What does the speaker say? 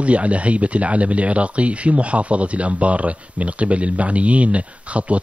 على هيبة العلم العراقي في محافظة الأنبار من قبل المعنيين خطوة.